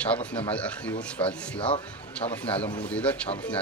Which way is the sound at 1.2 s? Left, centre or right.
Left.